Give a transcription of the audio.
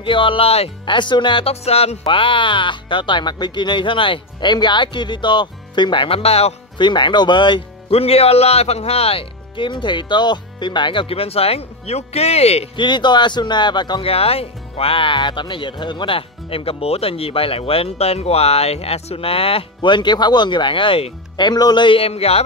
Online, Asuna tóc xanh. Wow, sao toàn mặc bikini thế này. Em gái Kirito, phiên bản bánh bao, phiên bản đồ bơi. Gungi Online phần 2, Kim Thị Tô, phiên bản cầm kim ánh sáng. Yuki, Kirito Asuna và con gái. Wow, tấm này dễ thương quá nè. Em cầm búa tên gì bay lại quên tên hoài. Asuna. Quên kéo khóa quần kìa bạn ơi. Em Loli, em gái.